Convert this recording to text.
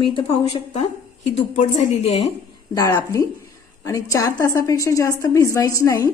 तुम्ही इथं पाहू शकता ही दुप्पट झालेली आहे डाळ आपली आणि 4 तासापेक्षा जास्त भिजवायची नाही.